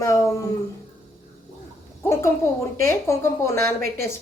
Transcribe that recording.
కుంకుమ పువ్వు ఉంటే కుంకుమ పువ్వు నానబెట్టేసి.